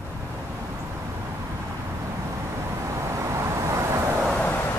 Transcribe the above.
(no speech)